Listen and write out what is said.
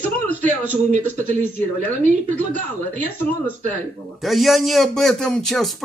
Сама настояла, чтобы вы меня госпитализировали. Она мне не предлагала, это я сама настаивала. Да я не об этом сейчас.